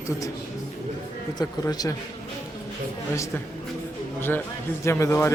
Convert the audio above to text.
Тут, коротше, бачите, вже гільдія медоварів.